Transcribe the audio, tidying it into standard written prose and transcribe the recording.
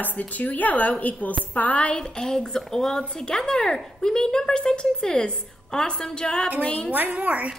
The 2 yellow equals 5 eggs all together. We made number sentences. Awesome job, Lane. One more.